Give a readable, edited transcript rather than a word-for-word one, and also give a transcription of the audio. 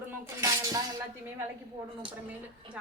குண்டாங்கல்லாம் எல்லாத்தையுமே விளக்கி போடணும். அப்புறமேலு.